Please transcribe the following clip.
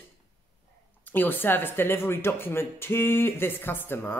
your service delivery document to this customer.